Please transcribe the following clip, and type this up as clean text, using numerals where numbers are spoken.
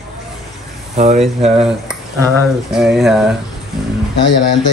Hơi thở. Hơi thở. Đó, giờ này anh.